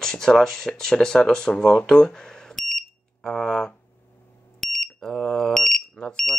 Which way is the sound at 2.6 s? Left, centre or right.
Centre.